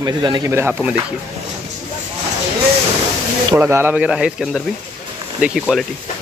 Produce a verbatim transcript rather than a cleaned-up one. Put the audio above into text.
मेथी दाने की मेरे हाथों में देखिए, थोड़ा गारा वगैरह है इसके अंदर भी, देखिए क्वालिटी।